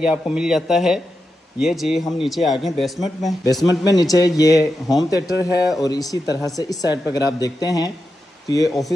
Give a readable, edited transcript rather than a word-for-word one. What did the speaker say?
ये आपको मिल जाता है। ये जी हम नीचे आ गए बेसमेंट में। बेसमेंट में नीचे ये होम थिएटर है और इसी तरह से इस साइड पर अगर आप देखते हैं तो ये ऑफिस।